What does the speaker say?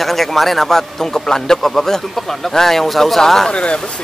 Kan kayak kemarin apa Tumpek Landep apa? Tumpek Landep. Nah, yang usaha-usaha.